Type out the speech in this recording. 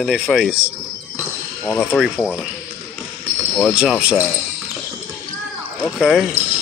In their face on a three-pointer or a jump shot. Okay.